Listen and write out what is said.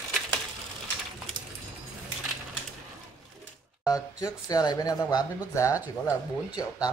Chiếc xe này bên em đang bán với mức giá chỉ có là 4.800.000.